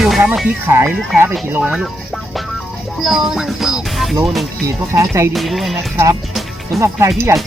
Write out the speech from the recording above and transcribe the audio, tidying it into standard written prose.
ฟิวครับเมื่อกี้ขายลูกค้าไปกี่โลนะลูก โล1 ขีดครับ โล1 ขีดพ่อค้าใจดีด้วยนะครับสำหรับใครที่อยาก